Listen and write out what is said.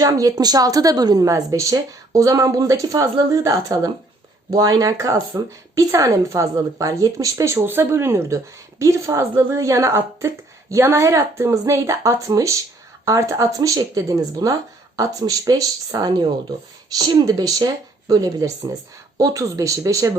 Hocam 76 da bölünmez 5'e. O zaman bundaki fazlalığı da atalım. Bu aynen kalsın. Bir tane mi fazlalık var? 75 olsa bölünürdü. Bir fazlalığı yana attık. Yana her attığımız neydi? 60. Artı 60 eklediniz buna. 65 saniye oldu. Şimdi 5'e bölebilirsiniz. 35'i 5'e